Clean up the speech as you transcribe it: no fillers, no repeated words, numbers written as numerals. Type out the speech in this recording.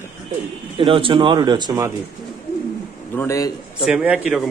এটা হচ্ছে নর, এটা হচ্ছে মাদি, দুটোটাই সেম একই রকম।